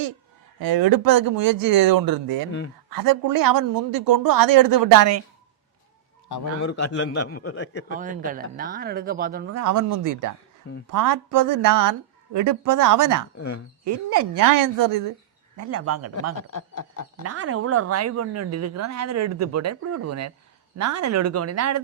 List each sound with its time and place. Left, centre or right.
0.6 s a woman's voice: right
6.6 s a man's voice: left
7.9 s speech: centre
9.5 s a woman's voice: right
15.5 s speech: right
16.3 s speech: left
17.2 s speech: right